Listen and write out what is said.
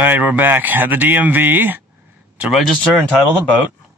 All right, we're back at the DMV to register and title the boat.